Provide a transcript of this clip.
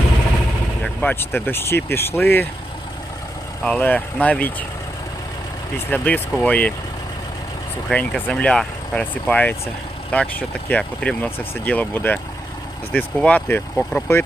Як бачите, дощі пішли, але навіть після дискової сухенька земля пересипається. Так що таке, потрібно це все діло буде здискувати, покропити.